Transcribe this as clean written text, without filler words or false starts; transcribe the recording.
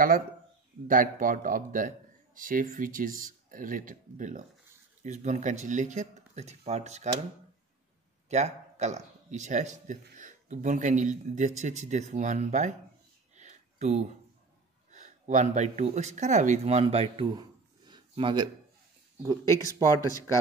Colour that part of the shape which is written below. یُس بۄنہٕ کَنہِ چھِ لیکھِتھ، أتھی پارٹس چھِ کَرُن کیٛاہ؟ کلر۔ یہِ چھِ اَسہِ دِتھ۔ تہٕ بۄنہٕ کَنہِ یہِ دِتھ چھِ، ییٚتہِ چھِ دِتھ 1/2، 1/2۔ أسۍ کَرو ییٚتہِ 1/2، مگر گوٚو أکِس پارٹس چھِ۔